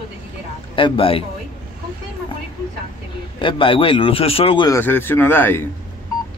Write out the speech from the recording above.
E vai. Poi conferma con il pulsante verde. E vai, quello, solo quello da selezionare, dai.